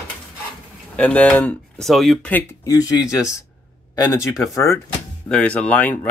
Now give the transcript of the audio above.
And then, so you pick usually just energy preferred. There is a line.